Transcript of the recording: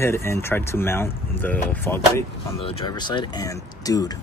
Ahead and tried to mount the fog light on the driver's side, and dude,